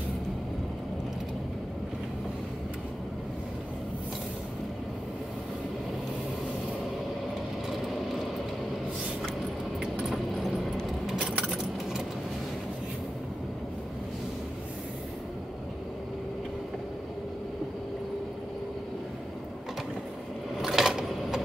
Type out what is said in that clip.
(no speech)